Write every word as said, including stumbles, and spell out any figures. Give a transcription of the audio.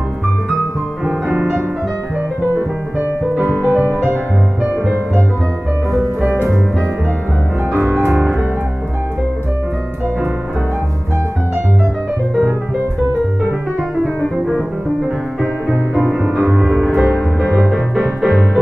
(no speech)